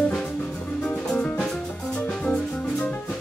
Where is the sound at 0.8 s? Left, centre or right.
Centre.